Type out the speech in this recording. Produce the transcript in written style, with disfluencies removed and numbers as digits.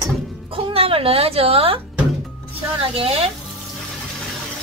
콩나물 넣어야죠. 시원하게.